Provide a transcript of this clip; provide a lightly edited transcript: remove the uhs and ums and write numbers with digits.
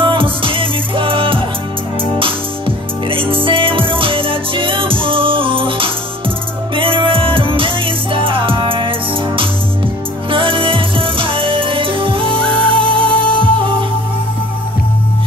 Almost miracle. It ain't the same when I'm without you. Been around a million stars. None of this shine brighter than you.